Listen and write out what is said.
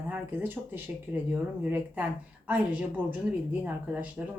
Herkese çok teşekkür ediyorum yürekten. Ayrıca borcunu bildiğin arkadaşların.